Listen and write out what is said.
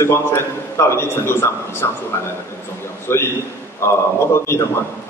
光圈到一定程度上比像素还来得更重要。所以Moto Z 的话，